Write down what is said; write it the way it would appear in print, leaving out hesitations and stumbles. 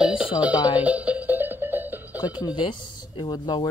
So by clicking this, it would lower.